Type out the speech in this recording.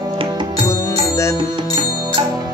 உந்தன்.